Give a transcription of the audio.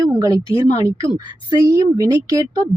உங்களை தீர்மானிக்கும். செய்யும் வினைக்கேற்ப.